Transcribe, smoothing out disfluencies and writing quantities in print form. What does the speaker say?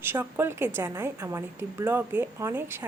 সকলকে জানাই আমার একটি ব্লগে অনেক।